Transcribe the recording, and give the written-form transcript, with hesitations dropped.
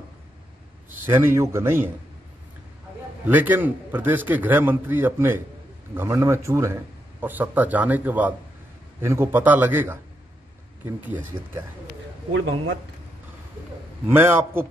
सहने योग्य नहीं है। लेकिन प्रदेश के गृह मंत्री अपने घमंड में चूर हैं और सत्ता जाने के बाद इनको पता लगेगा कि इनकी हैसियत क्या है। पूर्ण बहुमत। मैं आपको।